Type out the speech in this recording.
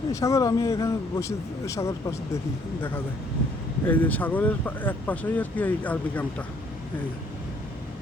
এই সাগর আমি এখানে বসে সাগরের পাশে দেখি, দেখা যায়। এই যে সাগরের এক পাশেই আর কি এই আর্মি ক্যাম্পটা। এই যে।